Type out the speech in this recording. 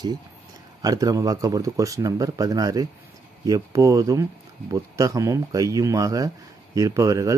அடுத்து நம்ம பார்க்க போகிறது கொஸ்டின் நம்பர் 16. எப்போதும் புத்தகமும் கையுமாக இருப்பவர்கள்.